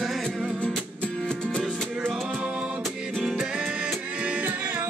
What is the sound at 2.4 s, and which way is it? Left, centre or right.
Music, right.